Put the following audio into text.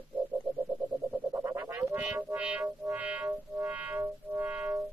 (no speech)